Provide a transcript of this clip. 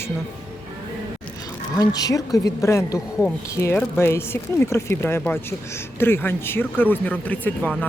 Ганчірки від бренду Home Care Basic, ну, мікрофібра я бачу. Три ганчірки розміром 32 на